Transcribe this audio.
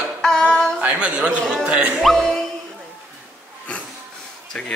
알면 이런 짓 못해. 저기.